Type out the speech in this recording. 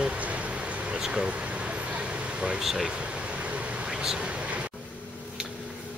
Let's go. Drive safe. Peace.